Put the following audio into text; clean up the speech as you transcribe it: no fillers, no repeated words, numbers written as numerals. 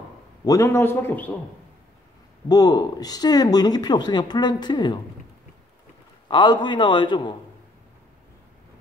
원형 나올 수밖에 없어. 뭐 시제 뭐 이런 게 필요 없어. 그냥 plant예요. RV 나와야죠 뭐.